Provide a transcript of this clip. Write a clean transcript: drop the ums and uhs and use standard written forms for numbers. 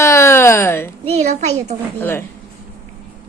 ย นี่รถไฟอยู่ตรงนี้ เลย